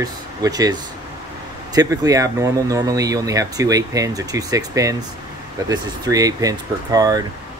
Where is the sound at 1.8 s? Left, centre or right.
Centre.